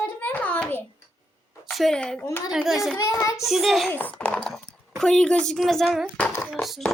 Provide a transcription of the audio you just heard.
Ve mavi. Şöyle arkadaşlar Onları biliyoruz ve herkes size sarı istiyor. Koyu gözükmez ama olsun.